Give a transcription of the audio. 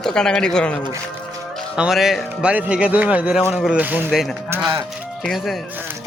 তো কাটাকাটি করা লাগবো। আমারে বাড়ি থেকে 2 মাস ধরে মনে করে ফোন দেয় না। ঠিক আছে।